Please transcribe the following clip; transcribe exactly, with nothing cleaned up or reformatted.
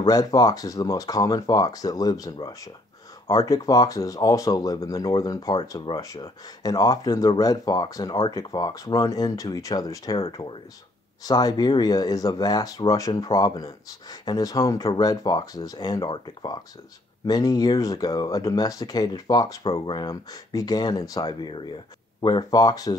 Red fox is the most common fox that lives in Russia. Arctic foxes also live in the northern parts of Russia, and often the red fox and Arctic fox run into each other's territories. Siberia is a vast Russian province and is home to red foxes and Arctic foxes. Many years ago, a domesticated fox program began in Siberia, where foxes